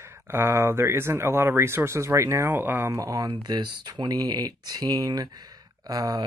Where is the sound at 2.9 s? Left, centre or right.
Right.